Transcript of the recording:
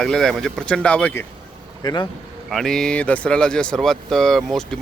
लागलेला आहे, म्हणजे प्रचंड आवक आहे, हे ना. आणि दसऱ्याला जे सर्वात मोस्ट.